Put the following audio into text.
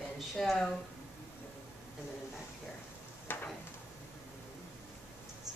And show, and then I'm back here. Okay.